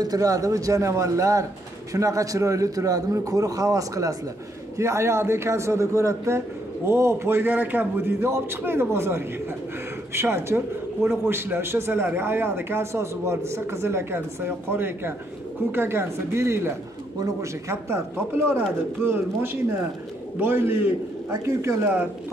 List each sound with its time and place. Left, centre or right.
0.0 s a man's voice: right